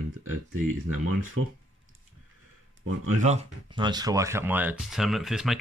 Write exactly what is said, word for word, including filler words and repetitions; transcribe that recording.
And uh, D is now minus four. one over. Now I just got to work out my determinant for this matrix.